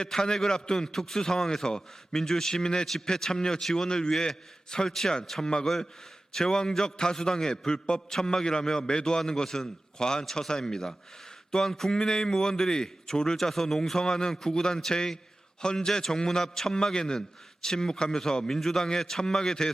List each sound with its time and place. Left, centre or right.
0.0 s a man's voice: centre